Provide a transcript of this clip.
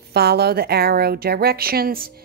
Follow the arrow directions.